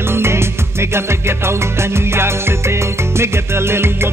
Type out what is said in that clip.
Me. Me gotta get out of New York City. Me get a little.